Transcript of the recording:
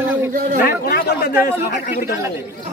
ନାଇଁ, କଡ଼ା ବଲଟେ ଦେ, ସାଧା କାଁ କରିଦେବୁ?